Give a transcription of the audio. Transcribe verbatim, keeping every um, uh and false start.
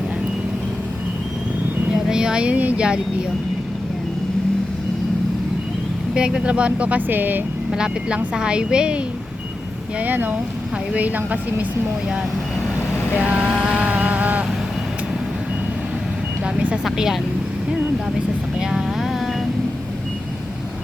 Yan. Yan, ayun, ayun yung Jollibee, oh. Yan. Yung pinagtatrabahan ko kasi, malapit lang sa highway. Yan, yan, oh. Highway lang kasi mismo, yan. Kaya, dami sasakyan. Yan, oh, dami sasakyan.